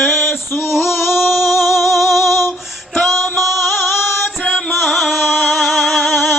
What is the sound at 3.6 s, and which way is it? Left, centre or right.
Music, left.